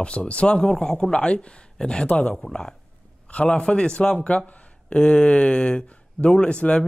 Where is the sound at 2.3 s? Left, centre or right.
Centre.